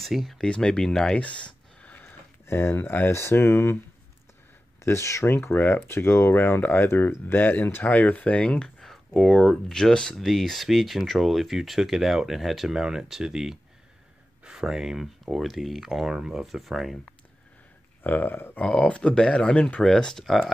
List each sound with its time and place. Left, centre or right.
0.0 s speech: centre
0.4 s speech: centre
1.1 s a sound: left
2.4 s speech: left
3.1 s speech: left
4.7 s speech: left
5.2 s speech: left
5.9 s speech: left
7.3 s speech: left; by 8.9 s centre
8.9 s speech: centre
18.0 s speech: left
18.6 s speech: left
19.8 s speech: centre